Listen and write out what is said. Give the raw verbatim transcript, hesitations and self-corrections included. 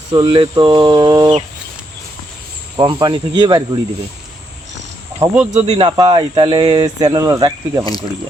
চললে তো কোম্পানি থেকেই বাইর করিয়ে দেবে। খবর যদি না পাই তাহলে চ্যানেল রাখবি কেমন করিয়ে?